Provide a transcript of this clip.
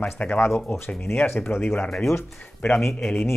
Este acabado o semi-in-ear, siempre lo digo en las reviews, pero a mí el in